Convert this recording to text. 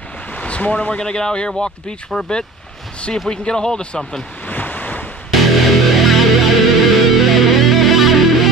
This morning we're gonna get out here, walk the beach for a bit, see if we can get a hold of something.